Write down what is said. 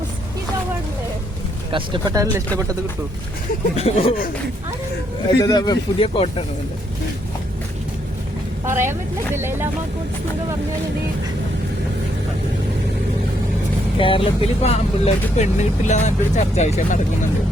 കഷ്ടപ്പെട്ടാലല്ലേ ഇഷ്ടപ്പെട്ടത് കിട്ടൂ. പുതിയ കോട്ടാണ് അവന്റെ. പറയാൻ പറ്റില്ല, Dalai Lama quotes എന്നൊക്കെ പറഞ്ഞാൽ. കേരളത്തിൽ ഇപ്പൊ ആൺപിള്ളേർക്ക് പെണ്ണ് കിട്ടില്ല എന്നൊരു ചർച്ചാ വിഷയം നടക്കുന്നുണ്ട്.